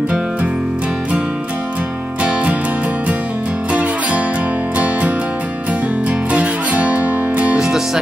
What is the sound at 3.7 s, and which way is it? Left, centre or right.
Music, right.